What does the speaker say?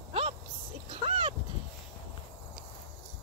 Oops! It cut!